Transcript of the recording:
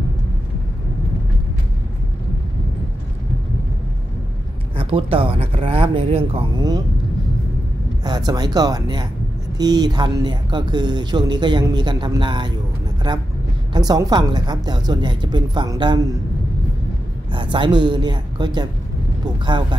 พูดต่อนะครับในเรื่องของ สมัยก่อนเนี่ยที่ทันเนี่ยก็คือช่วงนี้ก็ยังมีการทำนาอยู่นะครับทั้งสองฝั่งแหละครับแต่ส่วนใหญ่จะเป็นฝั่งด้าน ซ้ายมือเนี่ยก็จะปลูกข้าวกัน